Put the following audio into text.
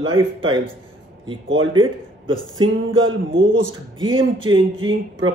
Lifetimes. He called it the single most game-changing.